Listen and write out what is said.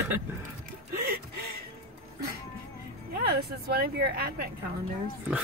Yeah, this is one of your advent calendars.